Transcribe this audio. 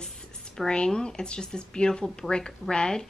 Spring. It's just this beautiful brick red.